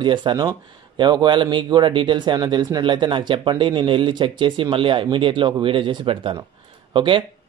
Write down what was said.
చేస్తాను. ఒకవేళ మీకు కూడా డీటెయిల్స్ ఏమైనా తెలిసినట్లయితే నాకు చెప్పండి, నేను వెళ్ళి చెక్ చేసి మళ్ళీ ఇమీడియట్లీ ఒక వీడియో చేసి పెడతాను. ఓకే.